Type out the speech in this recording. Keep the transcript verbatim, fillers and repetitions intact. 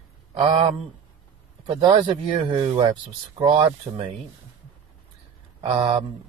Um, for those of you who have subscribed to me, um,